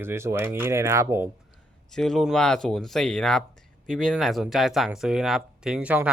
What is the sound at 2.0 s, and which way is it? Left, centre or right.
Speech, centre.